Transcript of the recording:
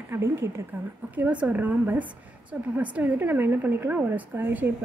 அப்படின்னு கேட்டிருக்காங்க. ஓகேவா? So rhombus. So அப்போ ஃபஸ்ட்டு வந்துட்டு நம்ம என்ன பண்ணிக்கலாம், ஒரு ஸ்கொயர் ஷேப்.